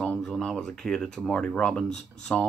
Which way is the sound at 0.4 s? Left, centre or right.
Centre.